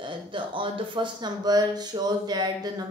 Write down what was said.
The first number shows that the number.